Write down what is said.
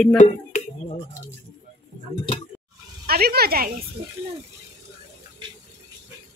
अभी मजा आएगा इसमें।